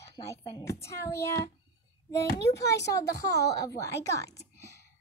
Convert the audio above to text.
My friend Natalia. Then you probably saw the haul of what I got.